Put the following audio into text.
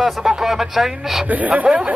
Irreversible climate change. And